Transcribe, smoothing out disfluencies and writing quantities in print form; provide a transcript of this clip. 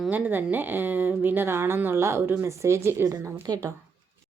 അങ്ങനെ തന്നെ വിന്നറാണെന്നുള്ള ഒരു മെസ്സേജ് ഇടണം കേട്ടോ.